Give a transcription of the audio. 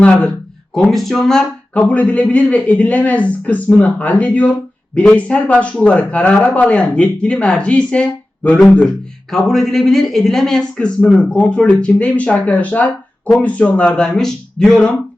Komisyonlar kabul edilebilir ve edilemez kısmını hallediyor. Bireysel başvuruları karara bağlayan yetkili merci ise bölümdür. Kabul edilebilir edilemez kısmının kontrolü kimdeymiş arkadaşlar? Komisyonlardaymış diyorum.